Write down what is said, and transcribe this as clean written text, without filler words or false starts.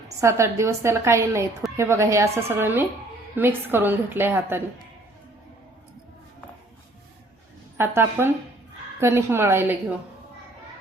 7-8 दिवस त्याला काही नाही. हे बघा, हे असं सगळं मी मिक्स करून घेतलंय हाताने. आता आपण कणिक मळायला घेऊ.